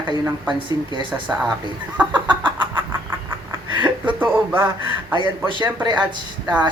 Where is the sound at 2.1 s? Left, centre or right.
Centre.